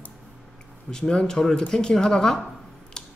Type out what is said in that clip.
보시면 저를 이렇게 tanking을 하다가.